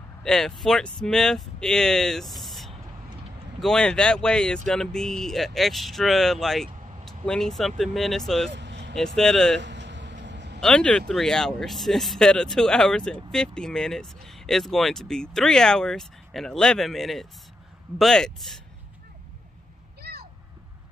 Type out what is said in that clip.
And Fort Smith is going that way is going to be an extra like 20 something minutes. So it's instead of under 3 hours, instead of 2 hours and 50 minutes, it's going to be 3 hours and 11 minutes. But